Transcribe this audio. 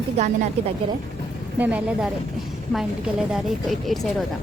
గాంధీనగర్కి దగ్గరే. మేము వెళ్ళే దారి, మా ఇంటికి వెళ్ళే దారి ఇటు సైడ్ పోతాం.